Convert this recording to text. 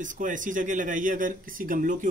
इसको ऐसी जगह लगाइए, अगर किसी गमलों के।